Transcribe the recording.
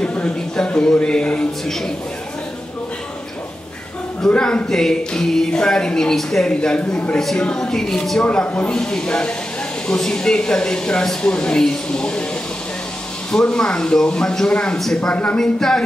Prodittatore in Sicilia. Durante i vari ministeri da lui presieduti iniziò la politica cosiddetta del trasformismo, formando maggioranze parlamentari.